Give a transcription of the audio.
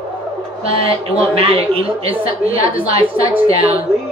But it won't matter. You got this last touchdown.